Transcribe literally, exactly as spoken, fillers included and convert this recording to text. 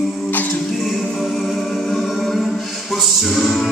Deliver will soon.